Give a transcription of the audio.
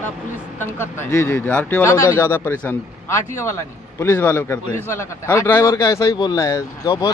Police तंग करता है। जी जी जी, आरटीओ वाला उधर ज़्यादा परेशान, आरटीओ वाला नहीं, पुलिस वाले करते हैं। पुलिस वाला करता है। हर ड्राइवर का ऐसा ही बोलना है, जो बहुत।